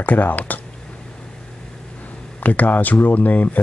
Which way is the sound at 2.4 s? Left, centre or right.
Left.